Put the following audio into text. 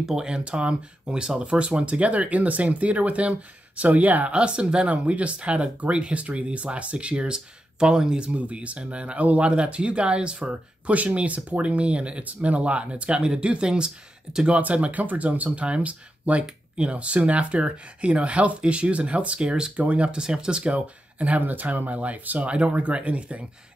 And Tom when we saw the first one together in the same theater with him. So yeah, us and Venom, we just had a great history these last 6 years following these movies. And then I owe a lot of that to you guys for pushing me, supporting me, and it's meant a lot. And it's got me to do things, to go outside my comfort zone sometimes, like, soon after, health issues and health scares, going up to San Francisco and having the time of my life. So I don't regret anything.